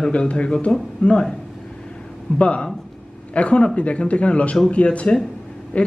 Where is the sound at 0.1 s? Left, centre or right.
Left.